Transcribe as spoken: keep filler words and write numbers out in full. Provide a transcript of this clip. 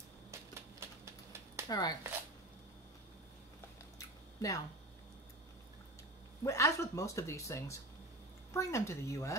All right. Now, as with most of these things, bring them to the U